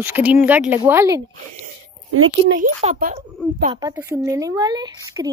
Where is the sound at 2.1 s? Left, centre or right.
Right.